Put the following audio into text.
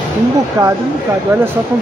Um bocado, um bocado. Olha só como